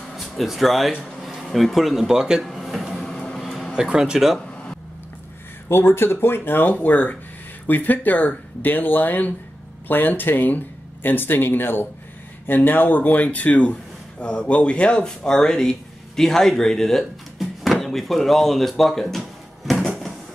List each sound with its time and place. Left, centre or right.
0.1 s speech: centre
2.4 s a sound: centre
3.1 s vehicle: centre
3.7 s speech: centre
5.7 s speech: left; by 19.8 s centre